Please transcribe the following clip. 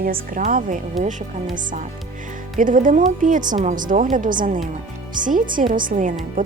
Яскравий вишуканий сад. Підведемо підсумок з догляду за ними. Всі ці рослини.